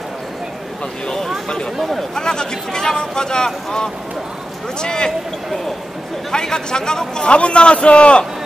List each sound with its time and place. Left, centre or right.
1.0 s speech: centre
2.1 s speech: centre
6.3 s a man's voice: centre